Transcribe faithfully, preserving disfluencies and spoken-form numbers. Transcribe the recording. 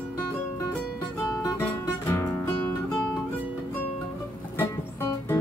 (no speech)